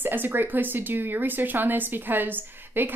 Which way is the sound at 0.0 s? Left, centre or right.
Right.